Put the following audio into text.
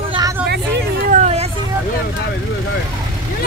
Ya sí digo, ya sí digo. Lo sabe, lo sabe.